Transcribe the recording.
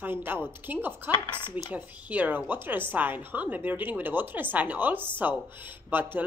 Find out. King of Cups, we have here a water sign, huh? Maybe you're dealing with a water sign also. But